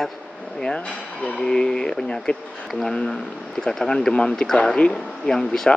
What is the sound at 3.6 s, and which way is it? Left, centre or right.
Speech, centre.